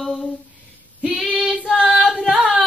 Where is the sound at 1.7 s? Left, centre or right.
Centre.